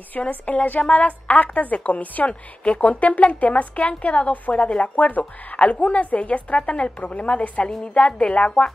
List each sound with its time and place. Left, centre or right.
0.3 s a woman's voice: left
2.2 s a woman's voice: left